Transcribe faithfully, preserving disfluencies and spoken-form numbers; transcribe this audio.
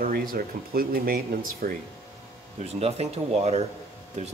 Batteries are completely maintenance free. There's nothing to water. There's